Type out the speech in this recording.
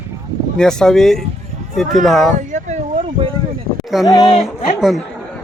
नेसावे येथील हा. मित्रांनो, आपण.